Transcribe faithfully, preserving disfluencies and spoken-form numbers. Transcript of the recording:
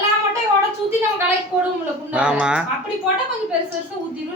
எல்லா முட்டையும் உடச்சு ஊத்தி நம்ம கலக்கி போடுவோம்ல குண்டால. ஆமா. அப்படி போட்டா கொஞ்சம் பெருசு பெருசா ஊத்திடும்.